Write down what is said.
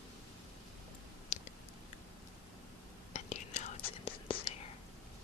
And you know it's insincere.